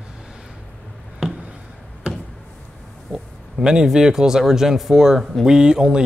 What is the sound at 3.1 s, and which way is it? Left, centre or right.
Speech, centre.